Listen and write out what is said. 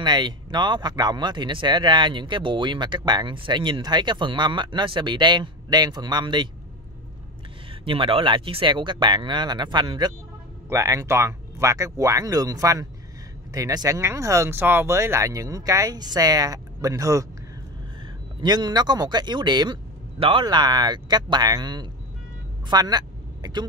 Này nó hoạt động á, thì nó sẽ ra những cái bụi mà các bạn sẽ nhìn thấy cái phần mâm á, nó sẽ bị đen, đen phần mâm đi. Nhưng mà đổi lại chiếc xe của các bạn á, là nó phanh rất là an toàn và cái quãng đường phanh thì nó sẽ ngắn hơn so với lại những cái xe bình thường. Nhưng nó có một cái yếu điểm, đó là các bạn phanh á, chúng.